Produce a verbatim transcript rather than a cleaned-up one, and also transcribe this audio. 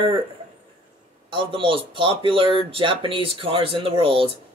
Of the most popular Japanese cars in the world.